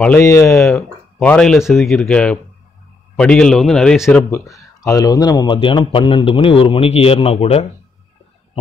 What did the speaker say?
பழைய பாறையில் செதுக்கியிருக்க படிகளில் வந்து நிறைய சிறப்பு. அதில் வந்து நம்ம மத்தியானம் 12 மணி 1 மணிக்கு ஏறினா கூட.